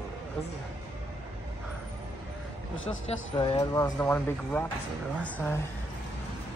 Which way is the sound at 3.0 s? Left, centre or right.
Centre.